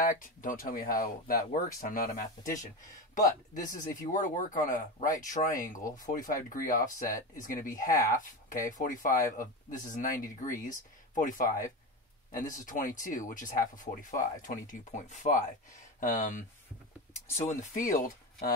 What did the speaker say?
Don't tell me how that works. I'm not a mathematician. But this is, if you were to work on a right triangle, 45-degree offset is going to be half, okay, 45 of, this is 90 degrees, 45, and this is 22, which is half of 45, 22.5. So in the field,